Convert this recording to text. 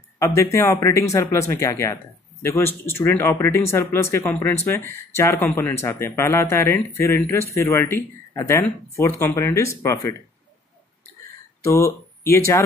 अब देखते हैं ऑपरेटिंग सरप्लस में क्या क्या आता है। देखो student, operating surplus के कंपोनेंट्स में चार कंपोनेंट्स आते हैं। पहला आता है रेंट, फिर इंटरेस्ट, फिर royalty, and then fourth component is profit. तो ये चार